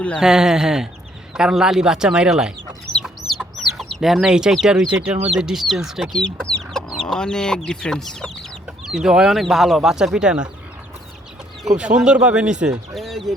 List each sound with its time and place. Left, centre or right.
0.2 s speech: centre
3.2 s chicken: centre
4.6 s speech: centre
4.9 s speech: centre
5.3 s speech: centre
8.8 s speech: centre
11.8 s speech: centre
12.9 s bird: centre